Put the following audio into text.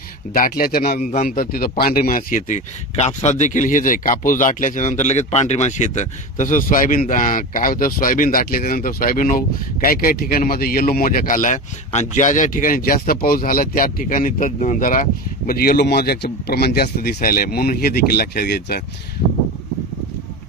दाटल्याच्या नंतर तिथं पांढरी माशी येते. कापसात देखील हेच आहे, कापूस दाटल्याच्या नंतर लगेच पांढरी माशी येतं. तसंच सोयाबीन काय होतं, सोयाबीन दाटल्याच्या नंतर सोयाबीन काही काही ठिकाणी माझं येलो मोजॅक आला आहे आणि ज्या ज्या ठिकाणी जास्त पाऊस झाला त्या ठिकाणी तर जरा म्हणजे येलो मोजॅकचं प्रमाण जास्त दिसायला आहे, म्हणून हे देखील लक्षात घ्यायचं आहे.